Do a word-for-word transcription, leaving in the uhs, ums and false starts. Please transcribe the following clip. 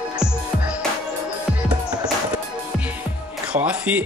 Coffee.